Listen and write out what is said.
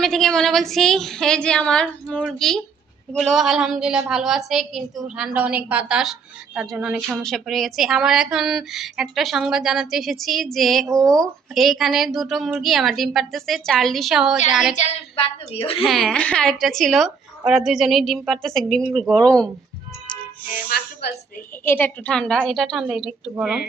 আমি থেকে মনে বলছি, এই যে আমার মুরগিগুলো আলহামদুলিল্লাহ ভালো আছে, কিন্তু ঠান্ডা অনেক বাতাস, তার জন্য অনেক সমস্যা পড়ে গেছে। আমার এখন একটা সংবাদ জানাতে এসেছি যে ও এইখানে দুটো মুরগি আমার ডিম পাড়তেছে, চার্লি সহ যে আরেক, হ্যাঁ আরেকটা ছিল, ওরা দুজনেই ডিম পাড়তেছে। ডিমগুলো গরম, এটা একটু ঠান্ডা, এটা ঠান্ডা, এটা একটু গরম।